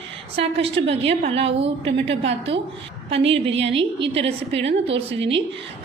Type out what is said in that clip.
ಸಾಕಷ್ಟು ಬಗೆಯ ಪಲಾವು, ಟೊಮೆಟೊ ಬಾತು, ಪನ್ನೀರ್ ಬಿರಿಯಾನಿ ಈ ಥರ ರೆಸಿಪಿಗಳನ್ನು ತೋರಿಸಿದ್ದೀನಿ.